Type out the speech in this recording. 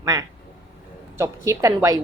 มา จบคลิปกันไว